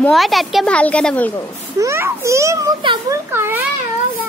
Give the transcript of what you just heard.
মই তাতকে ভালকে ডাবল কৰোঁ। কি মোক ডাবল কৰে?